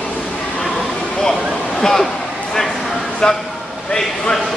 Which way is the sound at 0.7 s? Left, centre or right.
Centre.